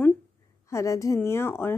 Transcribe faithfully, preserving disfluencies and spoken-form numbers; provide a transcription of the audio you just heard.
हरा धनिया और।